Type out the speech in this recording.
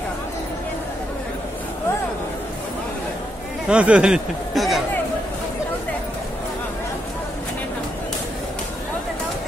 ನಮಸ್ತೆ.